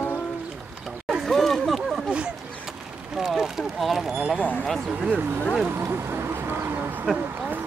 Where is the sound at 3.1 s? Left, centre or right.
Centre.